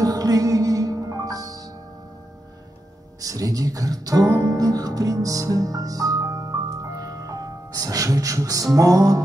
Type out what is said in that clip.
Лиц, среди картонных принцесс, сошедших с моды.